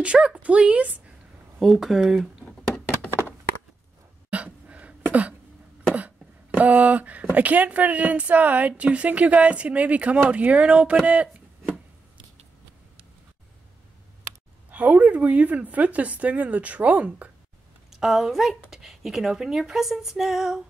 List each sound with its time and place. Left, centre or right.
0.0 s a woman's voice: right
1.6 s speech: centre
4.3 s a sound: right
7.3 s a woman's voice: right
14.7 s a woman's voice: right
17.8 s a woman's voice: centre